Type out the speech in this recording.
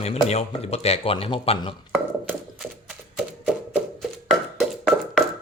ให้มันเหนียวมันสิบ่แตกก่อนยามเราปั้นเนาะ